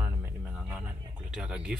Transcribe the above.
Nimeng'ang'ana, nimekuletea ka gift.